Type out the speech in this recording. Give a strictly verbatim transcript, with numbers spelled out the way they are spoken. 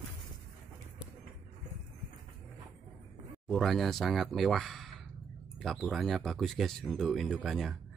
Gapuranya sangat mewah, gapuranya bagus guys untuk indukannya.